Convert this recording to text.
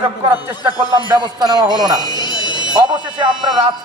করার চেষ্টা করলাম, ব্যবস্থা নেওয়া হলো না। অবশেষে আমরা।